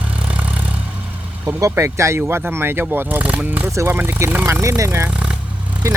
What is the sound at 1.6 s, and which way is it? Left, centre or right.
Speech, right.